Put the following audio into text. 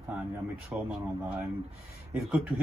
And I mean trauma and all that, and it's good to hear.